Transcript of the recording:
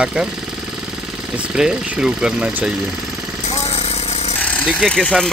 आकर स्प्रे शुरू करना चाहिए। देखिए किसान।